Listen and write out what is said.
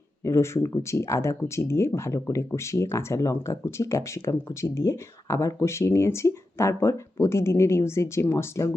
রসুন কুচি, আদা কুচি দিয়ে ভালো করে কষিয়ে, কাঁচা লঙ্কা কুচি, ক্যাপসিকাম কুচি দিয়ে আবার কষিয়ে নিয়েছি। তারপর প্রতিদিনের ইউজের যে মশলাগুলো।